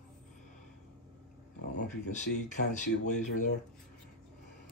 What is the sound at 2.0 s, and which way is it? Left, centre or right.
Speech, left.